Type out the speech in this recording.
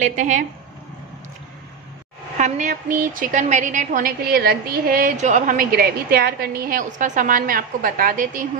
लेते हैं। हमने अपनी चिकन मैरिनेट होने के लिए रख दी है। जो अब हमें ग्रेवी तैयार करनी है उसका सामान मैं आपको बता देती हूँ।